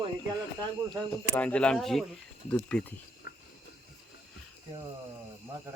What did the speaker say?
प्रांजल आमची दूध पिती.